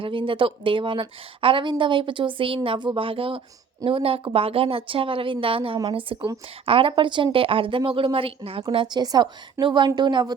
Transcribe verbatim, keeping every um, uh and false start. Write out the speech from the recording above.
అరవిందతో దేవానంద్. అరవింద వైపు చూసి నవ్వు బాగా, నువ్వు నాకు బాగా నచ్చావు అరవింద, నా మనసుకు ఆడపడుచంటే అర్ధమొగుడు మరి, నాకు నచ్చేశావు నువ్వంటూ నవ్వు.